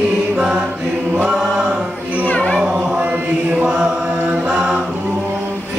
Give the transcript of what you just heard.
Wa.